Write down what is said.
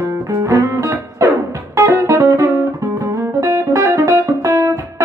(no speech)